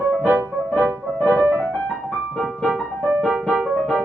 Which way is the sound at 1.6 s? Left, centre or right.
Left.